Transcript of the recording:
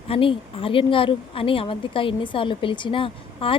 అని ఆర్యన్ గారు అని అవంతిక ఎన్నిసార్లు పిలిచినా.